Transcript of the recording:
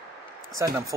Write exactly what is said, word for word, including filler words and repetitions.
Send